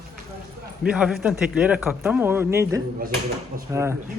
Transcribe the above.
Bir hafiften tekleyerek kalktı ama o neydi? Gaza bırakmaz. Ha.